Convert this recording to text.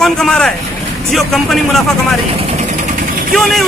कौन कमा रहा है? जियो कंपनी मुनाफा कमा रही है। क्यों नहीं?